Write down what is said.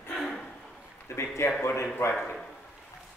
To be kept burning brightly.